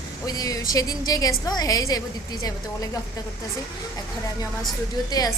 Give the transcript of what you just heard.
ওই যে সেদিন যে গেছলো হ্যাঁ যাইবো, দীপ্তি যাইবো, তো ওর লাগে অপেক্ষা করতেছি। এখন আমি আমার স্টুডিওতে আছি।